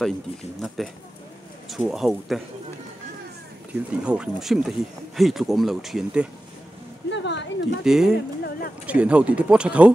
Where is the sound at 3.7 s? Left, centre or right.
Centre.